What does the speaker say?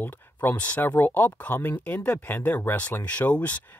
From several upcoming independent wrestling shows.